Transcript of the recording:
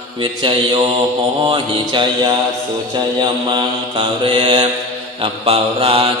Vijayo hohi jayassu jayamaṅgale, aparājitapallaṅke